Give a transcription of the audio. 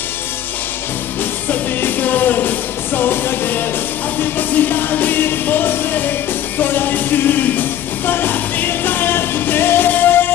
Så det går som jag gräver, allting var så jävligt mot mig. Då jag gick ut för att leta efter dig.